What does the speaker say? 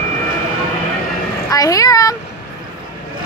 I hear them.